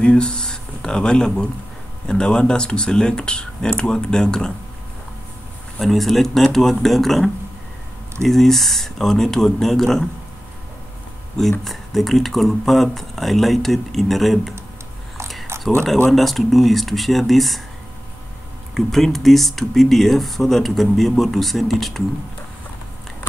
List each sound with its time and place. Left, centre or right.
0.0 s speech: centre
5.8 s speech: centre
8.3 s speech: centre
11.6 s speech: centre
15.5 s a sound: right
16.1 s speech: centre
18.8 s speech: centre